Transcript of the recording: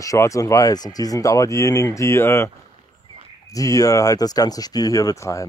Schwarz und Weiß. Und die sind aber diejenigen, die halt das ganze Spiel hier betreiben.